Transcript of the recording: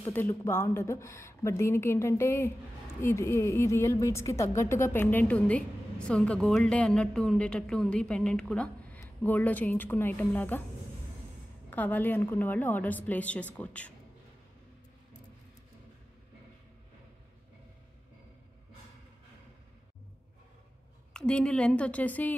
లేకపోతే లుక్ బాగుండదు. బట్ దీనికి ఏంటంటే ఇది ఈ రియల్ బీడ్స్కి తగ్గట్టుగా పెండెంట్ ఉంది. సో ఇంకా గోల్డే అన్నట్టు ఉండేటట్లు ఉంది పెండెంట్ కూడా, గోల్డ్లో చేయించుకున్న ఐటెం లాగా. కావాలి అనుకున్న వాళ్ళు ఆర్డర్స్ ప్లేస్ చేసుకోవచ్చు. దీని లెంత్ వచ్చేసి